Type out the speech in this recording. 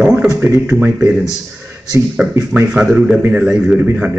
Lot of credit to my parents. See, if my father would have been alive, he would have been 100.